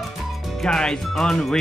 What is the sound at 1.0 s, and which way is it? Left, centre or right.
Speech, centre.